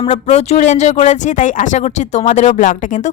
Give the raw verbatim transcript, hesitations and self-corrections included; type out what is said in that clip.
আমরা প্রচুর এনজয় করেছি, তাই আশা করছি তোমাদেরও ব্লগটা কিন্তু।